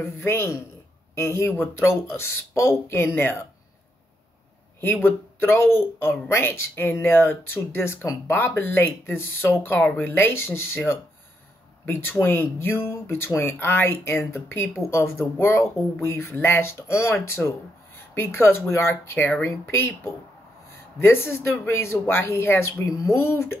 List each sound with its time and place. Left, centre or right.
0.2 s speech: left
5.0 s speech: left
11.8 s speech: left
17.4 s speech: centre
18.1 s speech: left
21.0 s speech: left